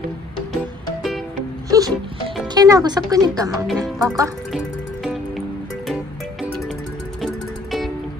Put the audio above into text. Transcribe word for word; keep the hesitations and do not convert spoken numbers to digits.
캔하고 섞으니까 먹네. 먹어.